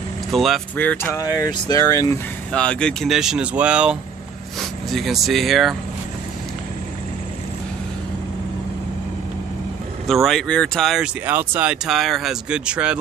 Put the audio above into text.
The left rear tires, they're in good condition as well, as you can see here. The right rear tires, the outside tire has good tread